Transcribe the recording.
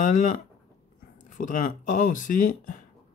Il faudrait un A aussi.